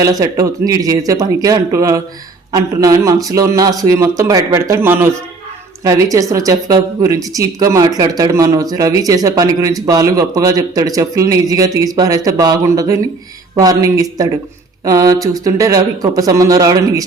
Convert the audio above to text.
ఎలా సెట్ అవుతుంది, వీడు చేసే పనికే అంటున్నామని మనసులో ఉన్న అసూయ మొత్తం బయటపెడతాడు మనోజ్. రవి చేస్తున్న చెఫ్ గురించి చీప్గా మాట్లాడతాడు మనోజ్. రవి చేసే పని గురించి బాలు గొప్పగా చెప్తాడు. చెఫ్లను ఈజీగా తీసి పారేస్తే బాగుండదని వార్నింగ్ ఇస్తాడు. చూస్తుంటే రవి గొప్ప సంబంధం రావడం నీకు.